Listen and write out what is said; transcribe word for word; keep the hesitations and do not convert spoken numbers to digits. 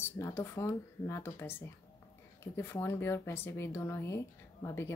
ना तो फ़ोन ना तो पैसे, क्योंकि फ़ोन भी और पैसे भी दोनों ही भाभी के।